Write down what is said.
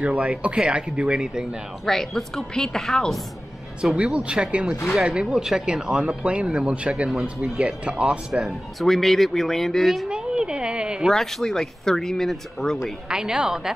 You're like, okay, I can do anything now. Right, let's go paint the house. So we will check in with you guys. Maybe we'll check in on the plane and then we'll check in once we get to Austin. So we made it, we landed. We made it. We're actually like 30 minutes early. I know, that's